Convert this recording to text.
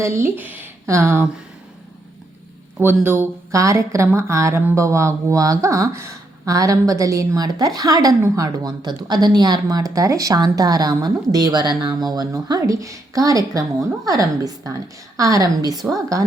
ಅಲ್ಲಿ ಒಂದು ಕಾರ್ಯಕ್ರಮ ಆರಂಭವಾಗುವಾಗ ಆರಂಭದಲ್ಲಿ ಏನು ಮಾಡ್ತಾರೆ? ಹಾಡನ್ನು ಹಾಡುವಂಥದ್ದು. ಅದನ್ನು ಯಾರು ಮಾಡ್ತಾರೆ? ಶಾಂತಾರಾಮನು ದೇವರ ನಾಮವನ್ನು ಹಾಡಿ ಕಾರ್ಯಕ್ರಮವನ್ನು ಆರಂಭಿಸ್ತಾನೆ. ಆರಂಭಿಸುವಾಗ.